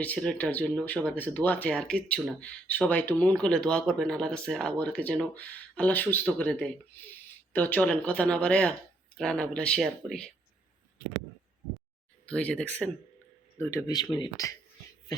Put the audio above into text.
ছেলেটার জন্য সবার কাছে দোয়া চাই, আর কিচ্ছু না। সবাই একটু মন খুলে দোয়া করবেন আল্লাহর কাছে, ওরাকে যেন আল্লাহ সুস্থ করে দেয়। তো চলেন কথা না বাড়াইয়া রান্নাগুলো শেয়ার করি। তো এই যে দেখছেন 2টা 20 মিনিট।